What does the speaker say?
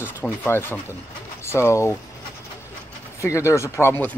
is 25 something. So figured there was a problem with